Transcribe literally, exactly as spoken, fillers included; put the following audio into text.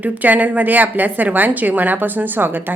YouTube चॅनलमध्ये आपल्या सर्वांचे मनापासून स्वागत आहे.